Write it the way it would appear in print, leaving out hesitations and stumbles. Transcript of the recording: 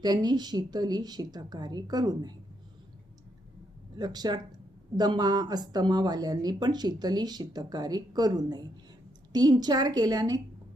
त्यांनी शीतली शीतकारी करू नये. लक्षात, दमा अस्थमावाल्यांनी पण शीतली शीतकारी करू नये. 3-4 केल्याने.